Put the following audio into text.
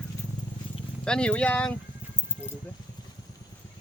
แฟนหิวยัง โอ้ดูสิ